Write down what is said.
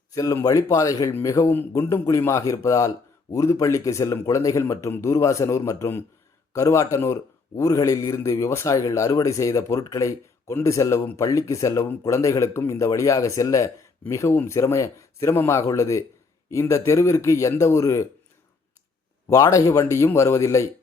செல்லும் வழிப்பாதைகள் மிகவும் குண்டும் குழியுமாக இருப்பதால் உருது பள்ளிக்கு செல்லும் குழந்தைகள் மற்றும் தூர்வாசனூர் மற்றும் கருவாட்டனூர் ஊர்களில் இருந்து விவசாயிகள் அறுவடை செய்த பொருட்களை கொண்டு செல்லவும் பள்ளிக்கு செல்லவும் குழந்தைகளுக்கும் இந்த வழியாக செல்ல மிகவும் சிரமமாக உள்ளது. இந்த தெருவிற்கு எந்த ஒரு வாடகை வண்டியும் வருவதில்லை.